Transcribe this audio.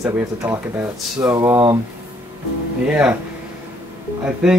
That we have to talk about. So, yeah, I think.